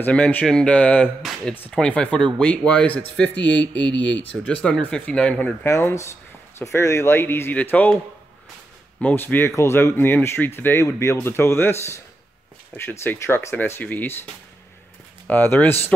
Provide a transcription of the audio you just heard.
As I mentioned, it's a 25 footer weight-wise, it's 5888, so just under 5,900 pounds. So fairly light, easy to tow. Most vehicles out in the industry today would be able to tow this. I should say trucks and SUVs. There is